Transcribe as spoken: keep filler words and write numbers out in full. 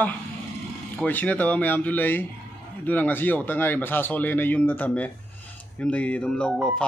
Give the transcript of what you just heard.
ꯀꯣꯏ ꯁꯤ ꯅꯠꯇꯕ ꯃꯌꯥꯝꯁꯨ ꯂꯩ꯫ ꯑꯗꯨꯅ ꯉꯁꯤ ꯌꯧꯔꯛꯇ ꯉꯥꯏꯔꯤ, ꯃꯁꯥ ꯁꯣꯜꯂꯦꯅ ꯌꯨꯝꯗ ꯊꯝꯃꯦ, ꯌꯨꯝꯗꯒꯤ ꯑꯗꯨꯝ ꯂꯧꯕ꯫